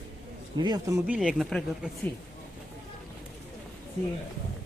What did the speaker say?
Нові автомобілі, як, наприклад, оці. Ці.